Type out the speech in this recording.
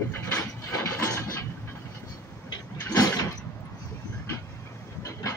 (no speech)